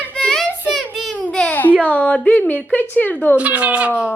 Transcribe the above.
En sevdiğimde. Ya Demir kaçırdı onu.